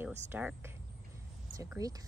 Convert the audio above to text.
Dark. It's a Greek.